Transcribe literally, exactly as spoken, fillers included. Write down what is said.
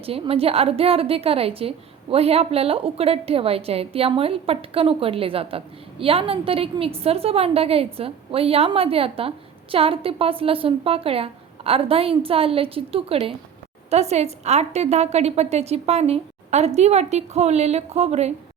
म्हणजे अर्धे अर्धे करायचे व हे आपल्याला उकडत ठेवायचे आहेत, यामुळे पटकन उकडले जातात. यानंतर एक मिक्सरचं भांडं घ्यायचं व यामध्ये आता चार ते पाच लसूण पाकळ्या, अर्धा इंच आल्याचे तुकडे, तसेच आठ ते दहा कढीपत्त्याची पाने, अर्धी वाटी खोवलेले खोबरे.